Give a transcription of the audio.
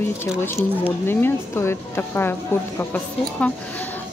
Будете очень модными. Стоит такая куртка-косуха.